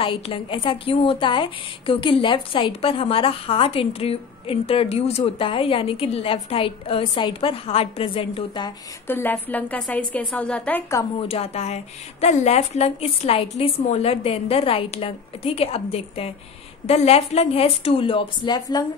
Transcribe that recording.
Right lung. ऐसा क्यों होता है? क्योंकि लेफ्ट साइड पर हमारा हार्ट इंट्रोड्यूस होता है, यानी कि लेफ्ट साइड पर हार्ट प्रेजेंट होता है, तो लेफ्ट लंग का साइज कैसा हो जाता है? कम हो जाता है। The left lung is slightly smaller than the right lung. ठीक है, अब देखते हैं। The left lung has two lobes. Left lung